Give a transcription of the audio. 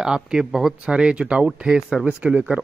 आपके बहुत सारे जो डाउट थे सर्विस के लेकर।